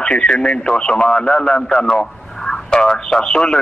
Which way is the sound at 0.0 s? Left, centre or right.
Centre.